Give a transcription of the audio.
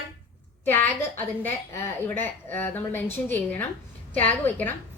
Tag അതിന്റെ ഇവിടെ നമ്മൾ മെൻഷൻ ചെയ്യണം, ടാഗ് വെക്കണം.